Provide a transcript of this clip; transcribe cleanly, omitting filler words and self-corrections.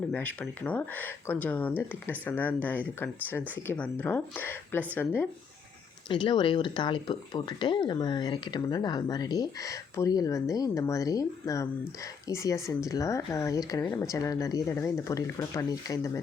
Mash பண்ணிக்கணும். கொஞ்சம் வந்து திக்னஸ் தான் அந்த இது கன்சிஸ்டன்சிக்கு வந்துடும். ப்ளஸ் வந்து இதில் ஒரே ஒரு தாளிப்பு போட்டுட்டு நம்ம இறக்கிட்டோம்னா டால்மா ரெடி. பொரியல் வந்து இந்த மாதிரி ஈஸியாக செஞ்சிடலாம். நான் ஏற்கனவே நம்ம சேனலில் நிறைய தடவை இந்த பொரியல் கூட பண்ணியிருக்கேன் இந்த.